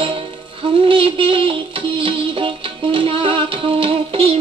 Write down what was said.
हमने देखी है उन आँखों की।